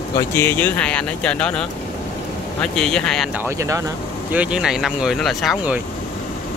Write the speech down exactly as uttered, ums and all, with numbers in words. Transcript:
Rồi chia với hai anh ở trên đó nữa. Nó chia với hai anh đội trên đó nữa. Chứ dưới này năm người nó là sáu người.